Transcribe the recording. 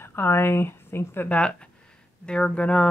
I think that they're gonna